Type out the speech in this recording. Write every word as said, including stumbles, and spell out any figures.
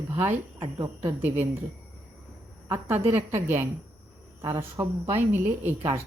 ভাই আর ডক্টর দেবেন্দ্র আর তাদের একটা গ্যাং, তারা সবাই মিলে এই কাজ।